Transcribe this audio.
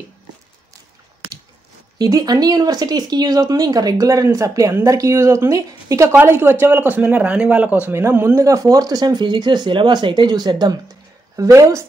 ఇది అన్ని యూనివర్సిటీస్కి యూజ్ అవుతుంది, ఇంకా regular and supply అందరికీ యూజ్ అవుతుంది. ఇక కాలేజ్కి వచ్చే వాళ్ళ కోసమైనా రాని వాళ్ళ కోసమైనా ముందుగా 4th sem physics syllabus అయితే చూసేద్దాం. వేవ్స్.